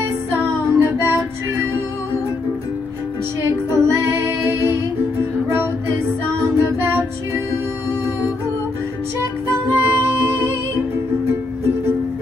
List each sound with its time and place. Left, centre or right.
0.4 s music: right
3.4 s music: right
9.2 s music: right